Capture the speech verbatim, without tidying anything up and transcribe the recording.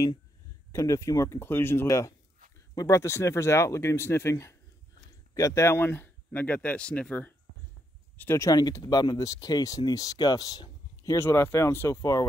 Come to a few more conclusions. We, uh, we brought the sniffers out. Look at him sniffing. Got that one, and I got that sniffer. Still trying to get to the bottom of this case and these scuffs. Here's what I found so far.